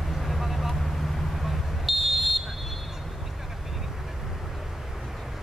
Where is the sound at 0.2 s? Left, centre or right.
Centre.